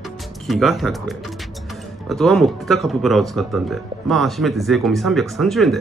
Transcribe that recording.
木が100円。あとは持ってたカププラを使ったんで、まあ、締めて税込み330円で。